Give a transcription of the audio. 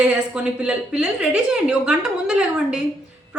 వేసుకొని పిల్లలు రెడీ చేయండి. ఒక గంట ముందు లేవండి.